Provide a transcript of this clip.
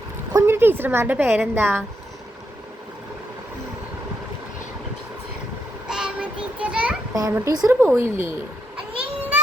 കുഞ്ഞിന്റെ ടീച്ചർമാരുടെ പേരെന്താ? പ്രേമ ടീച്ചർ പോയില്ലേ?